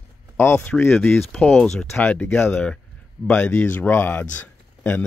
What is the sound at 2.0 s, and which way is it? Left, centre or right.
Speech, left.